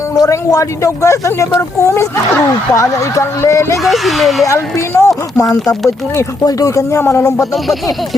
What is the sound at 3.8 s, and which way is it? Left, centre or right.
Speech, centre.